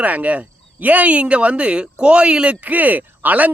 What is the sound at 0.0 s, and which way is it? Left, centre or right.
Speech, right.